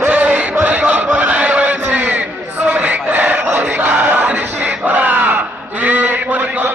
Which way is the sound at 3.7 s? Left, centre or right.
Right.